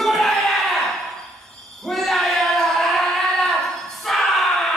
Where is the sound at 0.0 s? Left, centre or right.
Centre.